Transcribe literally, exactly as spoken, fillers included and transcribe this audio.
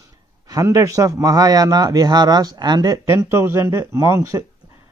Hundreds of Mahayana Viharas and ten thousand monks.